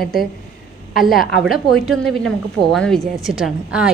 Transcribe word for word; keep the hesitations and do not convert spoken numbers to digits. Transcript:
എന്നിട്ട് അല്ല, അവിടെ പോയിട്ടൊന്ന് പിന്നെ നമുക്ക് പോകാമെന്ന് വിചാരിച്ചിട്ടാണ്. ആ.